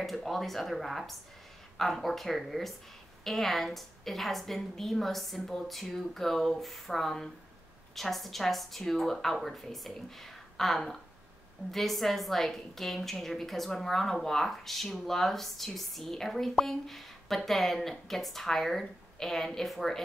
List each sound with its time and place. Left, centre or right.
0.0 s a woman's voice: centre